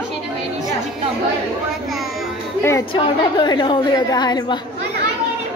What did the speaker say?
Evet, çorba böyle oluyor galiba.